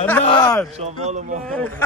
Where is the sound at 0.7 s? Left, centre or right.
Centre.